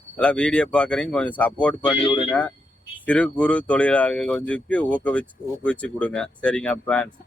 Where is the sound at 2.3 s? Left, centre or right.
Centre.